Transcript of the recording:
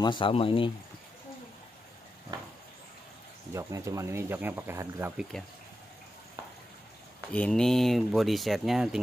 Sama ini. Joknya cuman ini joknya pakai hard graphic ya. Ini body setnya.